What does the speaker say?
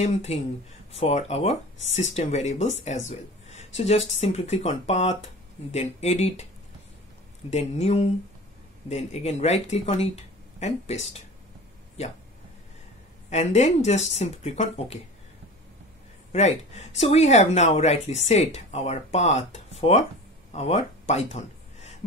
Thing for our system variables as well. So just simply click on path, then edit, then new, then again right click on it and paste. Yeah, and then just simply click on OK. Right, so we have now rightly set our path for our Python.